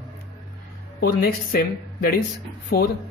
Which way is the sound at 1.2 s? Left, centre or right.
Left.